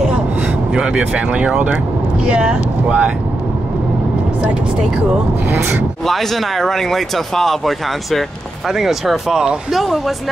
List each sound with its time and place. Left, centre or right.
0.7 s speech: centre
6.0 s speech: centre